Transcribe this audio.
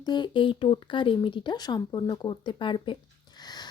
এই টোটকা রেমেডিটা সম্পন্ন করতে পারবে।